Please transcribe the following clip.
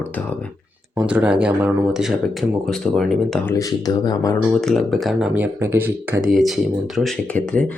করতে হবে। মন্ত্রটা আগে আমার অনুমতি সাপেক্ষে মুখস্থ করে নেবেন, তাহলে সিদ্ধ হবে। আমার অনুমতি লাগবে কারণ আমি আপনাকে শিক্ষা দিয়েছি এই মন্ত্র, সেক্ষেত্রে।